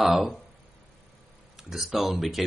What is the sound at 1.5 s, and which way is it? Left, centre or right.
Speech, centre.